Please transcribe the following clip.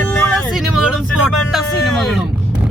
സിനിമകളും പൊട്ട സിനിമകളും.